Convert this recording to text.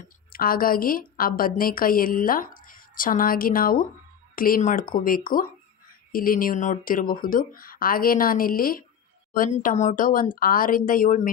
ಹಾಗಾಗಿ ಆ ಬದನೆಕಾಯಿ ಎಲ್ಲ ಚೆನ್ನಾಗಿ ನಾವು ಕ್ಲೀನ್ ಮಾಡ್ಕೋಬೇಕು. ಇಲ್ಲಿ ನೀವು ನೋಡ್ತಿರಬಹುದು. ಹಾಗೆ ನಾನಿಲ್ಲಿ ಒಂದು ಟೊಮೊಟೊ, ಒಂದು 6ರಿಂದ 7.